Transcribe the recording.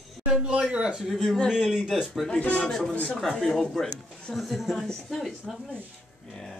Don't like your attitude. If you're really desperate, you can have some of this crappy old bread. Something nice. No, it's lovely. Yeah.